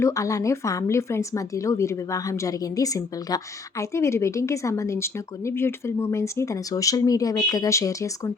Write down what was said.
అలానే family friends మధ్యలో వీరి వివాహం జరిగింది సింపుల్గా. అయితే వీరి వెడ్డింగ్కి సంబంధించిన కొన్ని బ్యూటిఫుల్ మూమెంట్స్ని తన సోషల్ మీడియా వేదికగా షేర్ చేసుకుంటూ.